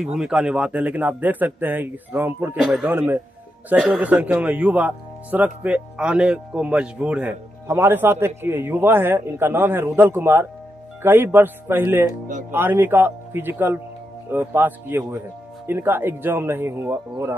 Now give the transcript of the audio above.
भूमिका निभाते हैं। लेकिन आप देख सकते हैं कि इस रामपुर के मैदान में सैकड़ों की संख्या में युवा सड़क पे आने को मजबूर हैं। हमारे साथ एक युवा है, इनका नाम है रुदल कुमार। कई वर्ष पहले आर्मी का फिजिकल पास किए हुए हैं, इनका एग्जाम नहीं हो रहा।